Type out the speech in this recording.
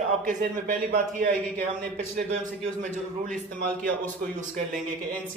आपके ज़हन में पहली बात ये आएगी कि हमने पिछले दो MCQs में जो रूल इस्तेमाल किया उसको यूज कर लेंगे कि NC।